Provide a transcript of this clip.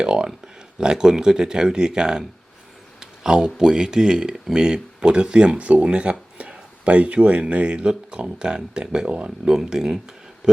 อ่อน หลายคนก็จะใช้วิธีการ เอาปุ๋ยที่มีโพแทสเซียมสูงนะครับ ไปช่วยในลดของการแตกใบอ่อน รวมถึง